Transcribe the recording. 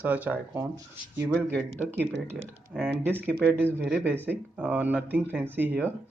Search icon, you will get the keypad here, and this keypad is very basic, nothing fancy here.